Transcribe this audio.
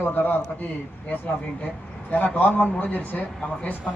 ஒரு தடவை அதை பற்றி பேசலாம் அப்படின்ட்டு. ஏன்னா டோர்னமெண்ட் முடிஞ்சிருச்சு, நம்ம ஃபேஸ் பண்ண.